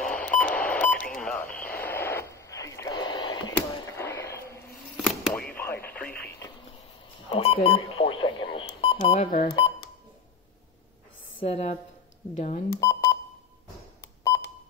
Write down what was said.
16 knots. Sea temperature 65 degrees. Wave height 3 feet. That's good. 4 seconds. However, setup done.